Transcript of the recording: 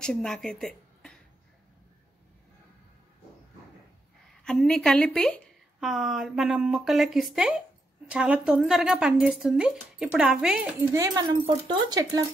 నాకైతే అన్నీ కలిపి మనం మొక్కలకి ఇస్తే చాలా తొందరగా పనిచేస్తుంది. ఇప్పుడు ఇదే మనం పొట్టు చెట్లకు.